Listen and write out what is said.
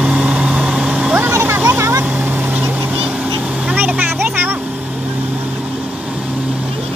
Ủa, năm nay được tạ dưới sao á? Năm nay được tạ dưới sao không?